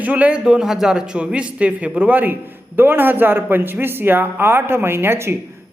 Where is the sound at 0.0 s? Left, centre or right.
Right.